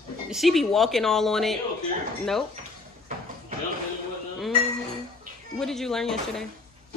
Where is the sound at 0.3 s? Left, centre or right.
Centre.